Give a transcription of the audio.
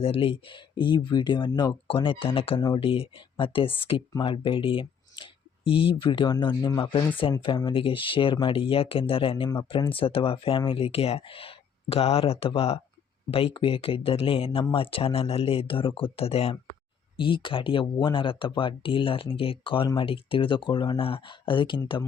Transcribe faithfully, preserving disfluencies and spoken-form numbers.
ಈ ವಿಡಿಯೋವನ್ನು ಕೊನೆ ತನಕ ನೋಡಿ ಮತ್ತು ಸ್ಕಿಪ್ ಮಾಡಬೇಡಿ. ಈ ವಿಡಿಯೋವನ್ನು ನಿಮ್ಮ ಫ್ರೆಂಡ್ಸ್ ಆ್ಯಂಡ್ ಫ್ಯಾಮಿಲಿಗೆ ಶೇರ್ ಮಾಡಿ, ಯಾಕೆಂದರೆ ನಿಮ್ಮ ಫ್ರೆಂಡ್ಸ್ ಅಥವಾ ಫ್ಯಾಮಿಲಿಗೆ ಕಾರ್ ಅಥವಾ ಬೈಕ್ ಬೇಕಿದ್ದಲ್ಲಿ ನಮ್ಮ ಚಾನಲಲ್ಲಿ ದೊರಕುತ್ತದೆ. ಈ ಗಾಡಿಯ ಓನರ್ ಅಥವಾ ಡೀಲರ್ನಿಗೆ ಕಾಲ್ ಮಾಡಿ ತಿಳಿದುಕೊಳ್ಳೋಣ. ಅದಕ್ಕಿಂತ.